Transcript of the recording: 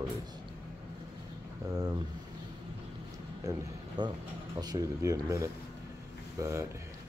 It is. And well, I'll show you the view in a minute, but